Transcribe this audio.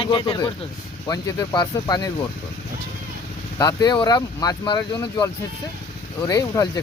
গর্ততে, পঞ্চায়েতের পাশে পানির গর্ত। আচ্ছা। তাতে ওরা মাছ মারার জন্য জল ছেঁচছে, ওরাই উঠালছে।